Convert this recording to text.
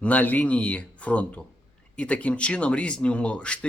На лінії фронту. І таким чином різного.